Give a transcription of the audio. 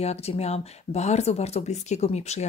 Gdzie miałam bardzo, bardzo bliskiego mi przyjaciela.